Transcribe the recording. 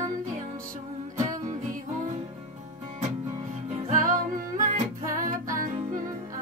Wir uns schon irgendwie holen. Wir rauben ein paar Banken.